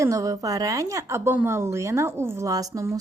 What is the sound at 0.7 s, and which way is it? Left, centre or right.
A woman's voice, right.